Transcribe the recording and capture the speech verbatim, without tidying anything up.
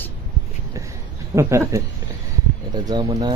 यता जमुना।